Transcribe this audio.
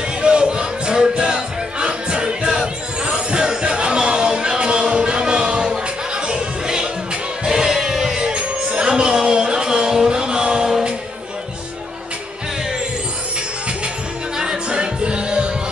You know I'm turned up, I'm turned up, I'm turned up. I'm on, I'm on, I'm on. I'm on, I'm on, I'm on. I'm turned up.